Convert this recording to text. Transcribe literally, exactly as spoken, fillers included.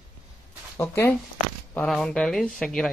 Oke, para ontelis, saya kira.